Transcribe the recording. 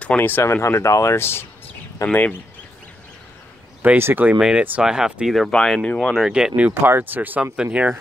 $2,700, and they've basically made it so I have to either buy a new one or get new parts or something here.